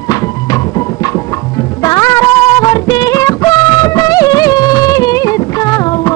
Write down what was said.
Baroordiiqmaydka.